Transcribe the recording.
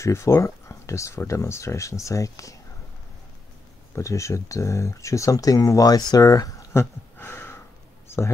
34, just for demonstration's sake. But you should choose something wiser. So here.